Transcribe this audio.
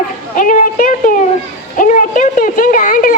Innovative teaching and.